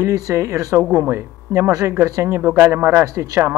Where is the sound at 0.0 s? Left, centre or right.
Right.